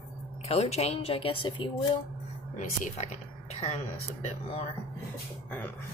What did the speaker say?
Color change, I guess, if you will. Let me see if I can turn this a bit more.